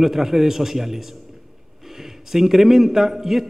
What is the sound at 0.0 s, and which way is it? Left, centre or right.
A man's voice, centre.